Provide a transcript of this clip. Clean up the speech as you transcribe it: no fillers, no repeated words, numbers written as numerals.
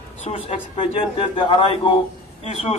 Sus expedientes de arraigo y sus